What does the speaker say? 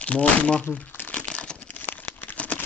Morgen machen.